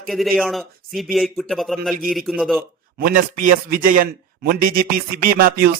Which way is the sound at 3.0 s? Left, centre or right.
Right.